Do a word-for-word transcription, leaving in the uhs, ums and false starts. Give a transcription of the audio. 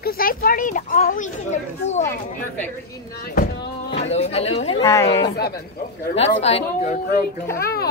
Because I farted always in the pool. Perfect. Hello, hello, hello. Hi. That's fine. Holy cow.